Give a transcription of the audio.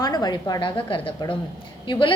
வழிபாடாக கருதப்படும். இவ்வுலக.